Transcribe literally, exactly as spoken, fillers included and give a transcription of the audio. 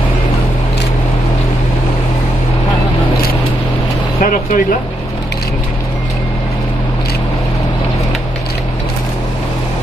Sir ఒకసారి ఇట్లా.